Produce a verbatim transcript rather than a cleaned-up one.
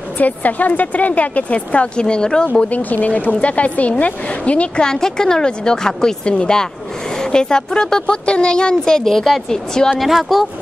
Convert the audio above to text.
제스처, 현재 트렌디하게 제스처 기능으로 모든 기능을 동작할 수 있는 unique한 테크놀로지도 갖고 있습니다. 그래서 probe port는 현재 네 가지 지원을 하고.